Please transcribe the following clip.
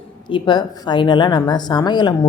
இப்போ ஃபைனலாக நம்ம சமையலை.